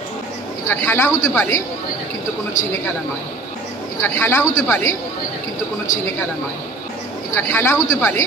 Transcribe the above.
এটা খেলা হতে পারে, কিন্তু কোনো ছেলে খেলা নয়। এটা খেলা হতে পারে, কিন্তু কোনো ছেলে খেলা নয়। এটা খেলা হতে পারে।